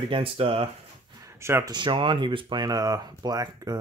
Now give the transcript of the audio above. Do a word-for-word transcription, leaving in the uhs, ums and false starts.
Against, uh, shout out to Sean. He was playing a black uh,